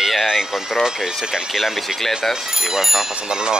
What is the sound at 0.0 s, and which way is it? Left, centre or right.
Speech, centre.